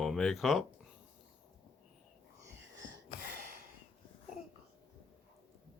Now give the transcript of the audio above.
메이크업.